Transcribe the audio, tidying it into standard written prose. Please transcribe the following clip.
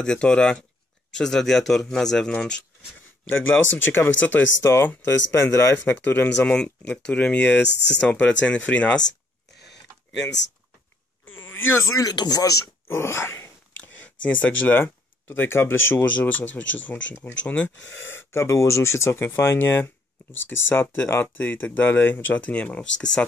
Radiatora, przez radiator na zewnątrz. Tak dla osób ciekawych, co to jest to jest pendrive, na którym jest system operacyjny FreeNAS. Więc... Jezu, ile to waży! Uff. Nie jest tak źle. Tutaj kable się ułożyły, trzeba zobaczyć, czy jest włącznik włączony. Kable ułożyły się całkiem fajnie. Wszystkie saty, aty i tak dalej. Znaczy aty nie ma, no wszystkie saty.